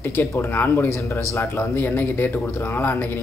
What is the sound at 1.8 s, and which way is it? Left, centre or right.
Speech, left.